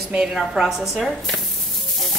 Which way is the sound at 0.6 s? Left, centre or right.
Centre.